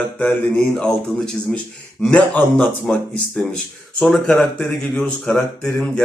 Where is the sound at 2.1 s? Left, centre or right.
Centre.